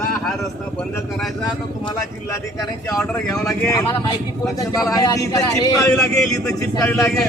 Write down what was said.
हा रस्ता बंद करायचा तर तुम्हाला जिल्हाधिकाऱ्यांची ऑर्डर घ्यावं लागेल. आम्हाला माहिती लक्षात आलं? आणि ती इथं चिपकावी लागेल, इथं चिपकावी लागेल.